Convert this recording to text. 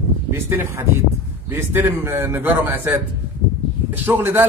بيستلم حديد، بيستلم نجاره مقاسات. الشغل ده.